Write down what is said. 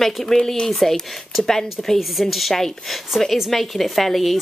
Make it really easy to bend the pieces into shape, so it is making it fairly easy.